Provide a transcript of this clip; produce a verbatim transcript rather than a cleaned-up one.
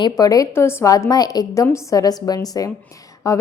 પડે તો સ્વાદમાં એકદમ સરસ બનશે. હવે.